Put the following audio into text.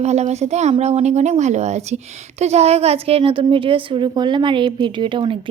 ভালোবাসাতে আমরা অনেক অনেক ভালো আছি। তো যাই হোক, আজকে নতুন ভিডিও শুরু করলাম। আর এই ভিডিওটা অনেক।